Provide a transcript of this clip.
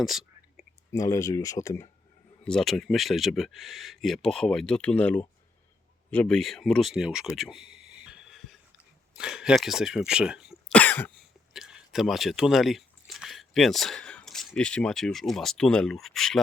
Więc należy już o tym zacząć myśleć, żeby je pochować do tunelu, żeby ich mróz nie uszkodził. Jak jesteśmy przy temacie tuneli, więc jeśli macie już u Was tunel lub